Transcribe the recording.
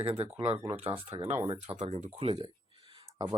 এখান থেকে খোলার কোনো চান্স থাকে না, অনেক ছাতার কিন্তু খুলে যায়। আবার।